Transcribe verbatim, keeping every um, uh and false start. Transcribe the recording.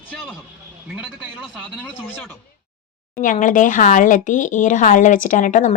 ശാവഹം. നിങ്ങളുടെയൊക്കെ കയ്യിലുള്ള സാധനങ്ങൾ സൂക്ഷിച്ചോട്ടോ. ഞങ്ങളിതേ ഹാളിലെത്തി. ഈ ഒരു ഹാളിൽ വെച്ചിട്ടാണ് കേട്ടോ നമ്മൾ.